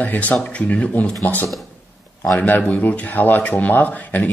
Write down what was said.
Hesab gününü unutmasıdır. Alimlər buyurur ki, həlak olmaq, yəni